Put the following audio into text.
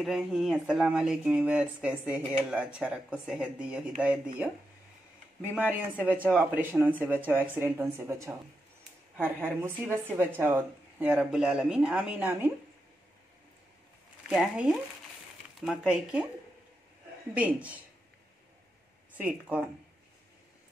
रही। अस्सलाम वालेकुम व्यूअर्स, कैसे है? अल्लाह अच्छा रखो, सेहत दियो, हिदायत दियो, बीमारियों से बचाओ, ऑपरेशनों से बचाओ, एक्सीडेंटों से बचाओ, हर हर मुसीबत से बचाओ या रब्बुल आलमीन, आमीन आमीन। क्या है ये? मकई के बीज, स्वीट कॉर्न।